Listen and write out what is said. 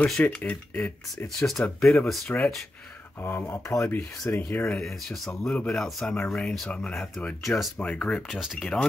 Push it, it's just a bit of a stretch. I'll probably be sitting here and it's just a little bit outside my range, so I'm going to have to adjust my grip just to get on.